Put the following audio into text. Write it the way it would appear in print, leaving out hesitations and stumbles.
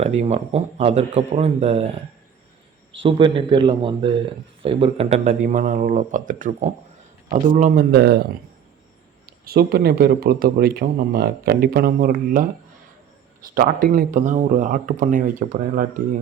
அதிகமாக இருக்கும். அதற்கப்புறம் இந்த சூப்பர் நேப்பியரில் நம்ம வந்து ஃபைபர் கண்டென்ட் அதிகமான அளவில் பார்த்துட்ருக்கோம். அதுவும் இல்லாமல் இந்த சூப்பர் நேப்பியரை பொறுத்த வரைக்கும் நம்ம கண்டிப்பான முறையில் ஸ்டார்டிங்கில் இப்போ தான் ஒரு ஆட்டு பண்ணை வைக்க போகிறேன், இல்லாட்டி.